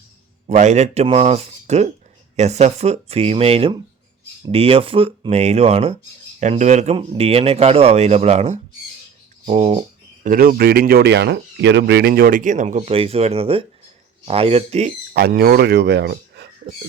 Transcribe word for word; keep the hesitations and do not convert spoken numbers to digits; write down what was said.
Violet mask S F ഫീമെയിലും D F മെയിലുമാണ്. രണ്ടുപേർക്കും D N A കാർഡും available ആണ്. അപ്പോൾ ഇതൊരു ബ്രീഡിംഗ് ജോഡിയാണ്. ഈ ഒരു ബ്രീഡിംഗ് ജോഡിക്ക് നമുക്ക് പ്രൈസ് വരുന്നത് ആയിരത്തി അഞ്ഞൂറ് രൂപയാണ്.